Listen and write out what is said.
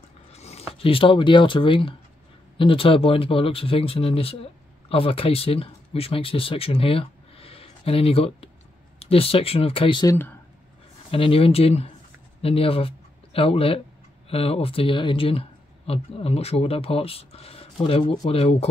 So you start with the outer ring, then the turbines by the looks of things, and then this other casing, which makes this section here. And then you got this section of casing, and then your engine, then the other outlet of the engine. I'm not sure what that part's, what they're all called.